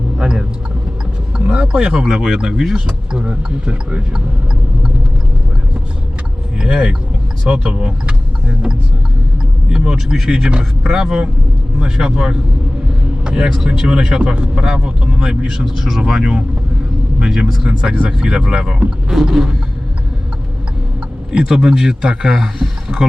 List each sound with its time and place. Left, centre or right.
0.2 s a sound: centre
1.5 s a sound: centre
2.1 s speech: centre
6.6 s speech: centre
9.6 s vehicle: centre
10.2 s speech: centre
17.7 s speech: centre
19.1 s speech: centre
21.3 s speech: centre